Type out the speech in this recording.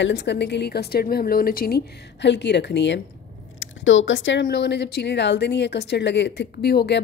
Balance करने के लिए कस्टर्ड में हम लोगों ने चीनी हल्की रखनी है। तो कस्टर्ड हम लोगों ने जब चीनी डाल देनी है, कस्टर्ड लगे थिक भी हो गया।